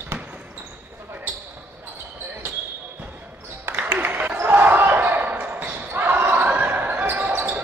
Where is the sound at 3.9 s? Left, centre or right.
Right.